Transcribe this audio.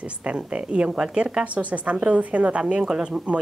Existente. Y en cualquier caso se están produciendo también con los